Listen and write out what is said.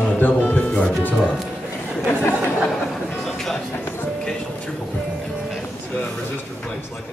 On a double pickguard guitar. Sometimes occasional triple pickguard. It's resistor plates like.